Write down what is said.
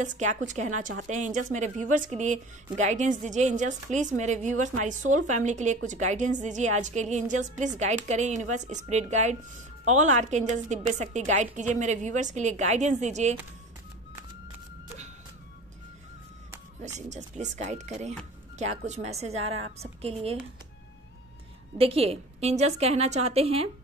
क्या कुछ कहना चाहते हैं एंजल्स, मेरे व्यूवर्स के लिए गाइडेंस दीजिए। एंजल्स प्लीज मेरे व्यूवर्स, हमारी सोल फैमिली के लिए कुछ गाइडेंस दीजिए आज के लिए। Angels please guide करें, universe, spirit guide, all archangels, Divya Shakti guide कीजिए, मेरे व्यूवर्स के लिए गाइडेंस दीजिए। Angels please guide करें, क्या कुछ मैसेज आ रहा है आप सबके लिए। देखिए एंजल्स कहना चाहते हैं।